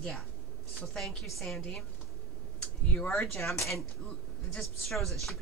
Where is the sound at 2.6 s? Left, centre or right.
Left.